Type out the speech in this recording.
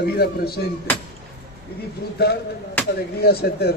Vida presente y disfrutar de las alegrías eternas.